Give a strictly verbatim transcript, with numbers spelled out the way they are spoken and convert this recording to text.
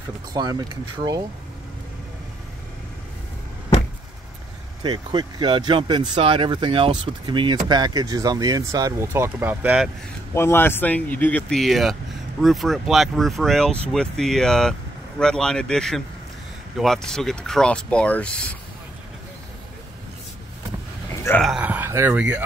For the climate control. Take a quick uh, jump inside. Everything else with the convenience package is on the inside. We'll talk about that. One last thing, you do get the uh, roof, black roof rails with the uh, Redline edition. You'll have to still get the crossbars. Ah, there we go.